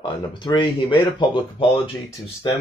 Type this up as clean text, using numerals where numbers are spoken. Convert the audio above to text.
Number three, he made a public apology to stem